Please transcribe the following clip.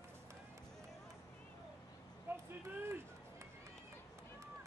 Go, CB!